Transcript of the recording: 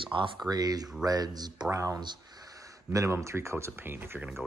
Off grays, reds, browns, minimum 3 coats of paint if you're gonna go